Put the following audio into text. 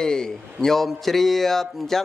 ញោមជ្រាបអញ្ចឹង។